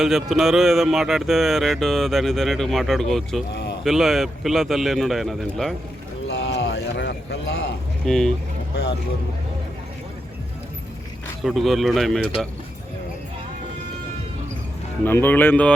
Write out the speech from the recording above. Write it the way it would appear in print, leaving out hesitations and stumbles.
చెప్తున్నారు, ఏదో మాట్లాడితే రేటు దానికి తగినట్టు మాట్లాడుకోవచ్చు. పిల్ల పిల్ల తల్లి ఎన్నుడు ఆయన దీంట్లో? పిల్ల 21 పిల్ల, 36 గొర్రెలు. చుట్టు గొర్రెలు ఉన్నాయి మిగతా. நண்பர்களே, இந்த.